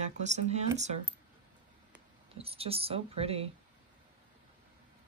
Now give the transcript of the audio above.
Necklace enhancer. That's just so pretty.